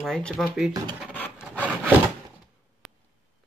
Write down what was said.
Mai e ceva pe aici?